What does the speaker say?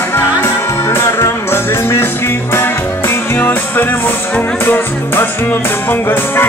La rama del mezquite y yo estaremos juntos, mas no te pongas triste.